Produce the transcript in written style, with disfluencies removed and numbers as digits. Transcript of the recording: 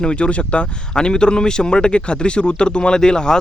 विचारू शकता आणि मित्रांनो, मी 100% खात्रीशीर उत्तर तुम्हाला देईल. हा.